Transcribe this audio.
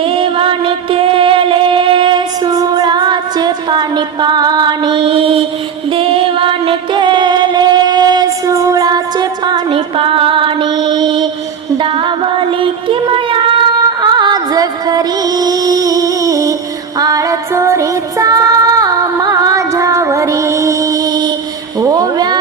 देवाने केले सुळाचे पाणी पाणी, देवाने केले सुळाचे पाणी पाणी. दावली किमया आज खरी, आळ चोरीचा माझ्यावरी. ओव्या.